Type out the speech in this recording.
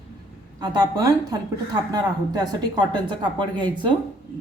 आता आपण थालीपीठ थापणार आहोत, त्यासाठी कॉटनचं कापड घ्यायचं.